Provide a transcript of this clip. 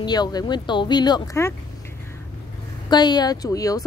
Nhiều cái nguyên tố vi lượng khác. Cây chủ yếu.